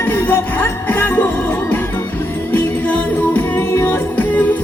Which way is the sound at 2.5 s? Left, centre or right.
Centre.